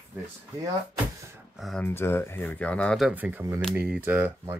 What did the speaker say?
this here. And here we go. Now, I don't think I'm going to need my